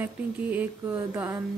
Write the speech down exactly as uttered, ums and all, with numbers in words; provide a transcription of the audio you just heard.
Acting की एक।